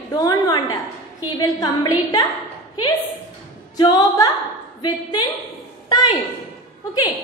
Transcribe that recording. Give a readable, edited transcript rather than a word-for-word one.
Don't wonder. He will complete his job within time. Okay.